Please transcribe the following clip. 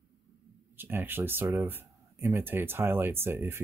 which actually sort of imitates highlights it if